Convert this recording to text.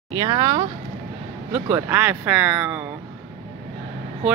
Y'all, look what I found.